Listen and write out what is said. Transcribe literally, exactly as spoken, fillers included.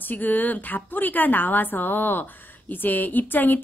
지금 다 뿌리가 나와서 이제 잎장이.